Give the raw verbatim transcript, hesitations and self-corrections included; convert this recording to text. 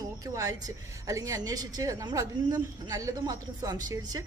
നോക്കി വായിച്ച് അല്ലെങ്കിൽ അന്വേഷിച്ച് നമ്മൾ അതിൽ നിന്നും നല്ലത് മാത്രം സ്വാംശീകരിച്ച്.